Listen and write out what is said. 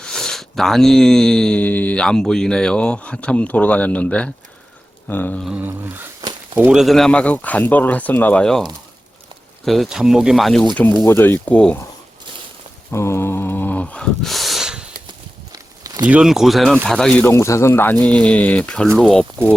난이 안 보이네요. 한참 돌아다녔는데, 오래전에 아마 그 간벌을 했었나 봐요. 그래서 잡목이 많이 좀 우거져 있고, 이런 곳에는, 바닥 이런 곳에서는 난이 별로 없고.